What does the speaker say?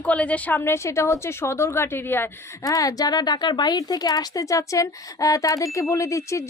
কলেজের সামনে, সেটা হচ্ছে সদরঘাট এরিয়ায়। হ্যাঁ, যারা ঢাকার বাইরে থেকে আসতে চাচ্ছেন তাদেরকে বলে দিচ্ছি।